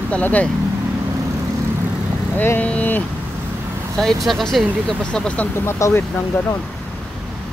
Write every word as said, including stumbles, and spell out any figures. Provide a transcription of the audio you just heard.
Talaga eh. Eh, sa EDSA kasi hindi ka basta-basta tumatawid ng ganon.